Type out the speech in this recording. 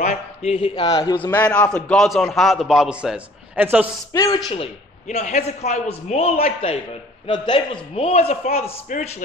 Right? He was a man after God's own heart, the Bible says. And so spiritually, Hezekiah was more like David. David was more as a father spiritually.